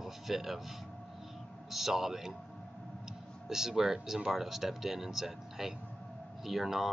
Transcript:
A fit of sobbing. This is where Zimbardo stepped in and said, hey, you're not.